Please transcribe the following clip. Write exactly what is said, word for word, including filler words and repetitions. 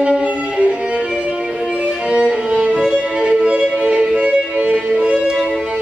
(no speech)